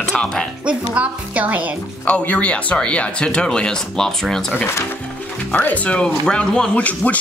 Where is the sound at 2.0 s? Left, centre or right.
Centre.